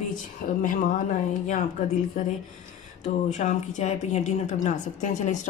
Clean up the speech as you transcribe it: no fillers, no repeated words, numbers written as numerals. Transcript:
बीच मेहमान आए या आपका दिल करे तो शाम की चाय पे या डिनर पे बना सकते हैं। चलिए।